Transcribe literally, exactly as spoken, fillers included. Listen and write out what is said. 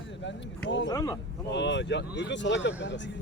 Tamam mı? Aa, ya, duydun, salak yaptın biraz.